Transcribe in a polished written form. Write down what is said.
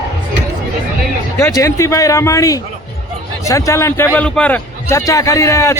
જો જયંતિભાઈ રામાણી સંચાલન ટેબલ ઉપર ચર્ચા કરી રહ્યા છે.